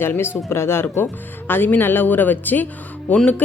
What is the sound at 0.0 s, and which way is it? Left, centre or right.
Speech, left.